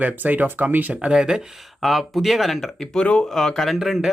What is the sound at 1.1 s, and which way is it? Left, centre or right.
Speech, centre.